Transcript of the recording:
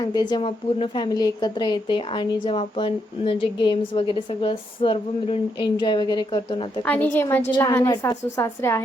सांगते, जेव्हा पूर्ण फॅमिली एकत्र येते आणि जेव्हा आपण म्हणजे गेम्स वगैरे सगळं सर्व मिळून एन्जॉय वगैरे करतो ना, तर आणि हे माझे लहान सासू सासरे आहे.